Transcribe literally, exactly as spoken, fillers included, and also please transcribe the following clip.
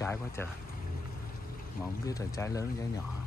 Trái quá trời. Mà không biết là trái lớn hay trái nhỏ.